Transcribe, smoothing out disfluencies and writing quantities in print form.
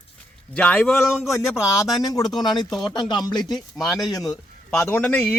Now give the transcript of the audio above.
ജൈവവളങ്ങൾക്ക് വലിയ പ്രാധാന്യം കൊടുത്തുകൊണ്ടാണ് ഈ തോട്ടം കംപ്ലീറ്റ് മാനേജ് ചെയ്യുന്നത്. അപ്പം അതുകൊണ്ട് തന്നെ.